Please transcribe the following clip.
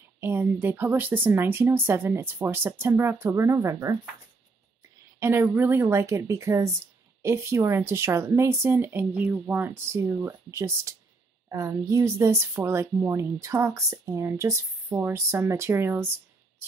And they published this in 1907. It's for September, October, November. And I really like it because if you are into Charlotte Mason and you want to just use this for like morning talks and just for some materials.